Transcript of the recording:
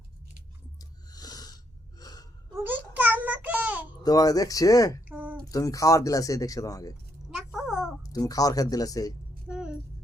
তোমাকে দেখছে, তুমি খাবার দিলা সে দেখছে তোমাকে। তুমি খাবার খেতে দিলা সে।